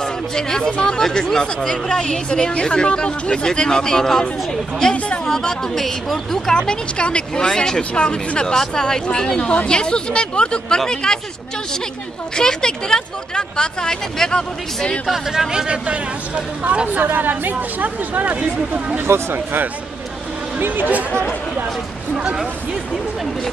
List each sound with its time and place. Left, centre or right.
0.0 s speech: centre
12.4 s speech: centre
15.3 s speech: centre
16.6 s speech: right
19.0 s speech: right
20.5 s speech: right